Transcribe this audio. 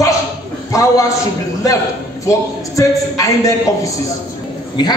Such power should be left for state INEC offices. We have.